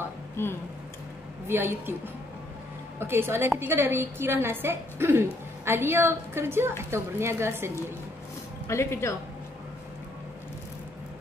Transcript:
Via YouTube. Okey, soalan ketiga dari Kirah Nasek. Alia kerja atau berniaga sendiri? Alia kerja.